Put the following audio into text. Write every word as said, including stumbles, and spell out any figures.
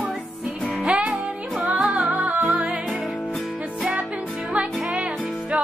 Wussy anymore. And step into my candy store.